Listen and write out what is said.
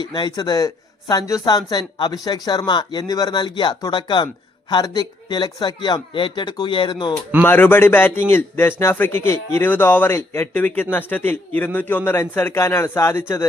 നയിച്ചത്. സഞ്ജു സാംസൺ, അഭിഷേക് ശർമ്മ എന്നിവർ നൽകിയ തുടക്കം ഹർദിക് തിലക് സഖ്യം ഏറ്റെടുക്കുകയായിരുന്നു. മറുപടി ബാറ്റിംഗിൽ ദക്ഷിണാഫ്രിക്കയ്ക്ക് 20 ഓവറിൽ 8 വിക്കറ്റ് നഷ്ടത്തിൽ 201 റൺസ് എടുക്കാനാണ് സാധിച്ചത്.